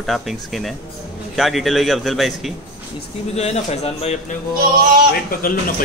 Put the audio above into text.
Pink skin है। क्या detail होगी अफजल भाई इसकी? इसकी भी जो है ना फैजान भाई, अपने को वेट पकड़ लो ना।